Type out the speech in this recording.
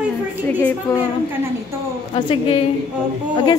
Sige po. Meron ka na nito. O, sige. Opo. Okay.